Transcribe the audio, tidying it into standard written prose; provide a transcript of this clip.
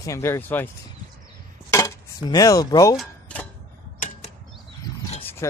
And very spicy. Smell, bro. Let's cut.